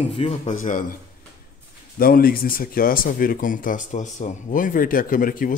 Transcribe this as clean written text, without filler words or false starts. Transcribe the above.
Viu, rapaziada? Dá um ligue nisso aqui, ó. Essa Saveiro como tá a situação. Vou inverter a câmera aqui.